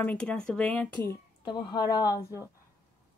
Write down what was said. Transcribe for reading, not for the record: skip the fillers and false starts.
Criança, vem aqui. Tava horroroso.